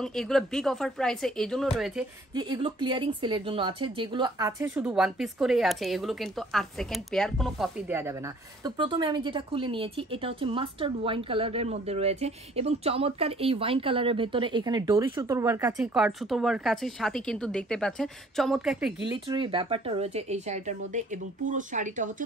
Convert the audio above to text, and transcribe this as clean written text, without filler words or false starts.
এগুলো big offer প্রাইসে এই জন্য রয়েছে যে এগুলো ক্লিয়ারিং সেলের জন্য আছে, যেগুলো আছে শুধু ওয়ান পিস করেই আছে, এগুলো কিন্তু আর সেকেন্ড পেয়ার কোনো কপি দেওয়া যাবে না। তো প্রথমে আমি যেটা খুলে নিয়েছি এটা হচ্ছে মাস্টার্ড ওয়াইন কালারের মধ্যে রয়েছে এবং চমৎকার এই ওয়াইন কালারের ভেতরে এখানে ডোরি সুতোর ওয়ার্ক আছে, কাট সুতোর ওয়ার্ক আছে, সাথে কিন্তু দেখতে পাচ্ছেন চমৎকার একটা গ্লিটারি ব্যাপারটা রয়েছে এই শাড়িটার মধ্যে এবং পুরো শাড়িটা হচ্ছে।